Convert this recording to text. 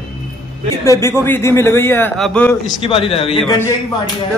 Baby को भी ईदी मिल गई है, अब इसकी बारी रह गई है। गंजे की बारी है।